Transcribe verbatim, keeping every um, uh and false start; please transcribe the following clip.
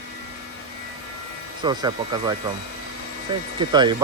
Що ще показати вам? Це як в Китаї.